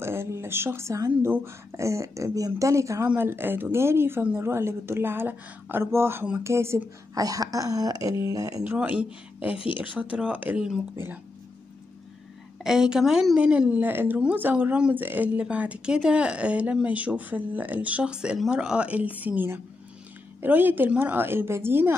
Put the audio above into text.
الشخص عنده بيمتلك عمل تجاري، فمن الرؤى اللي بتدل على أرباح ومكاسب هيحققها الرائي في الفترة المقبلة. كمان من الرموز أو الرمز اللي بعد كده لما يشوف الشخص المرأة السمينة. رؤية المرأة البدينة.